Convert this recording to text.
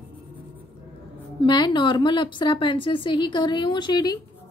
मैं नॉर्मल अप्सरा पेंसिल से ही कर रही हूँ शेडिंग।